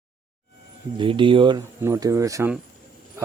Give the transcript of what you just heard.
ভিডিওর নোটিফিকেশন।